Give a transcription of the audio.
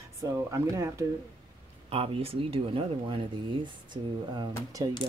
So I'm gonna have to obviously do another one of these to tell you guys.